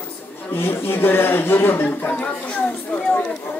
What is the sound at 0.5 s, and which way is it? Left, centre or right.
A man's voice, left.